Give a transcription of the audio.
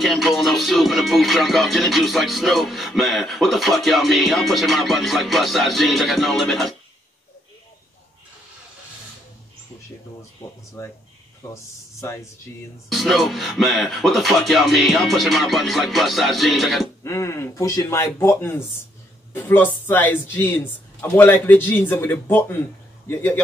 Can't pull no soup in the booth, drunk off gin and juice like Snoop. Man, what the fuck y'all mean? I'm pushing my buttons like plus size jeans. I got no limit. Pushing those buttons like plus size jeans. Snoop, man, what the fuck y'all mean? I'm pushing my buttons like plus size jeans. I got Pushing my buttons, plus size jeans. I'm more like the jeans and with the button. You